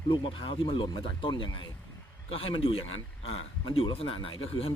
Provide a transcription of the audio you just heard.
ลูกมะพร้าวที่มันหล่นมาจากต้นยังไง ก็ให้มันอยู่อย่างนั้น มันอยู่ลักษณะไหนก็คือให้